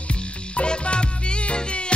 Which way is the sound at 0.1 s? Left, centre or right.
Left.